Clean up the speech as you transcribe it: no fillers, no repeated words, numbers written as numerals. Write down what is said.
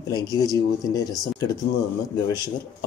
ലൈംഗിക ജീവിതത്തിന്റെ രസം കെടുത്തുന്നതെന്ന് ഗവേഷകർ.